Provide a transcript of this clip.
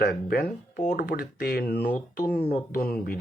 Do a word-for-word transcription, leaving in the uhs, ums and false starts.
রাখবেন পরবর্তীতে নতুন নতুন ভিডিও।